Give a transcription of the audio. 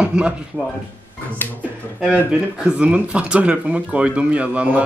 Var. Kızının fotoğrafı. Evet, benim kızımın fotoğrafımı koyduğumu yazanlar.